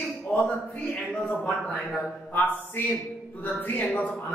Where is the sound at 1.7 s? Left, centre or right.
Centre.